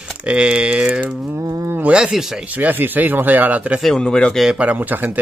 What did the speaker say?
Voy a decir 6, voy a decir 6, vamos a llegar a 13, un número que para mucha gente